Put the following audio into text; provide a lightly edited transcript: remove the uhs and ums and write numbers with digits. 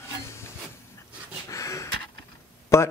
But